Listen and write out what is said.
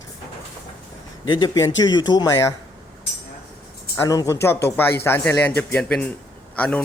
เดี๋ยวจะเปลี่ยนชื่อ YouTube ใหม่อะ อานนท์คนชอบตกปลาอีสานไทยแลนด์จะเปลี่ยนเป็นอานนท์